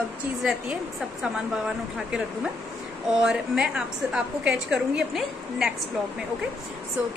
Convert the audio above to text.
चीज़ रहती है, सब सामान वामान उठा के रख दूँ मैं, और मैं आपको कैच करूँगी अपने नेक्स्ट ब्लॉग में। Okay, so.